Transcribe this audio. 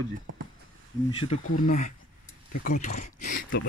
Mi się to kurna, tak oto. To.